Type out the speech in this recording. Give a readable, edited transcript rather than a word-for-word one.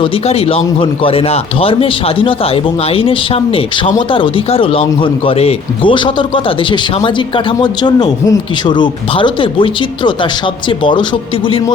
অধিকারই লঙ্ঘন করে না, ধর্মের স্বাধীনতা এবং আইনের সামনে সমতার অধিকারও লঙ্ঘন করে। গো সতর্কতা দেশের সামাজিক কাঠামোর জন্য হুমকি স্বরূপ। ভারতের বৈচিত্র্য তার সবচেয়ে বড় শক্তিগুলির।